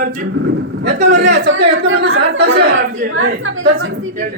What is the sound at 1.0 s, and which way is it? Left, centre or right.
A woman's voice, right.